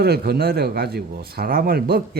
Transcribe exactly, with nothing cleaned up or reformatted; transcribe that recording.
거느려 가지고 사람을 먹게.